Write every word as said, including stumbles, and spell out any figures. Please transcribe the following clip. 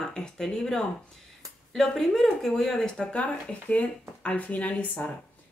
Este libro. Lo primero que voy a destacar es que al finalizar